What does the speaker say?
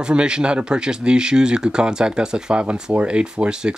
For information on how to purchase these shoes, you could contact us at 514-846.